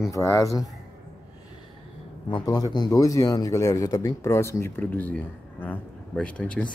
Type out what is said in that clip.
Um vaso. Uma planta com 12 anos, galera, já tá bem próximo de produzir, né? Bastante.